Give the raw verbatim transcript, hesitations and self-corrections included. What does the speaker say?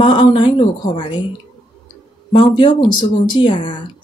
မောင်အောင်နိုင်လို့ခေါ်ပါတယ်။မောင်ပြောပုံဆိုပုံကြည့်ရတာ။